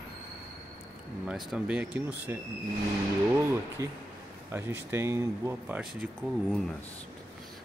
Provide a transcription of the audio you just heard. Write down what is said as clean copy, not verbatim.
Mas também aqui no miolo aqui, a gente tem boa parte de colunas.